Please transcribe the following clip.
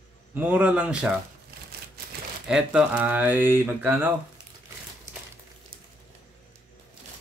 Mura lang siya. Ito ay magkano?